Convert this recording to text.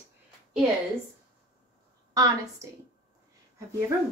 is honesty. Have you ever